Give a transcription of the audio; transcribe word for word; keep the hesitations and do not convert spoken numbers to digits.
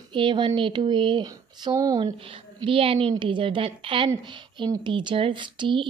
a one, a two, a so on be an integer, then n integers t.